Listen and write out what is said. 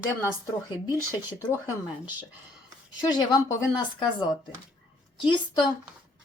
Де в нас трохи більше чи трохи менше. Що ж я вам повинна сказати? Тісто.